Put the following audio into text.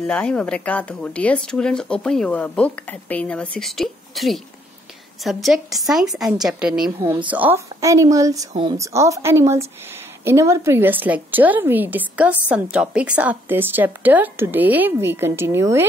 Wabarakatuh. Dear students, open your book at page number 63. Subject Science and chapter name Homes of Animals. Homes of Animals. In our previous lecture, we discussed some topics of this chapter. Today, we continue it.